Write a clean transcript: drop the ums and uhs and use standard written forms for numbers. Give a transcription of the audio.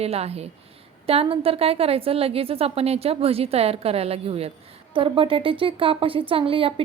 आहे. त्यानंतर काय करायचं, लगेचच आपण याच्या भजी तयार करायला घेऊयात. तर बटाट्याचे काप असे चांगले या.